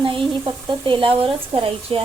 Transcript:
नाही, ही फक्त तेलावरच करायची आहे.